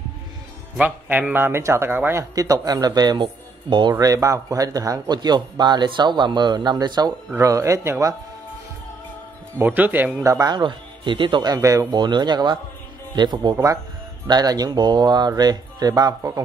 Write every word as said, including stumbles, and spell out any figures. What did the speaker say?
Vâng, em mến chào tất cả các bác nha. Tiếp tục em là về một bộ rề bao của hãng từ hãng Onkyo ba không sáu và M năm không sáu R S nha các bác. Bộ trước thì em cũng đã bán rồi, thì tiếp tục em về một bộ nữa nha các bác, để phục vụ các bác. Đây là những bộ rề rề bao có công.